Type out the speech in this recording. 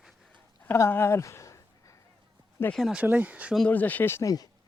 আর দেখেন আসলে সৌন্দর্যের শেষ নেই।